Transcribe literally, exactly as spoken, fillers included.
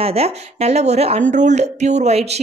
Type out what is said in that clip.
நல்ல ஒரு unruled pure white.